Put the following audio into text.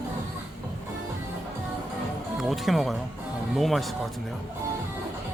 이거 어떻게 먹어요? 너무 맛있을 것 같은데요.